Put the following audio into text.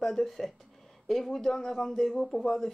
Pas de fête et vous donne rendez-vous pour voir le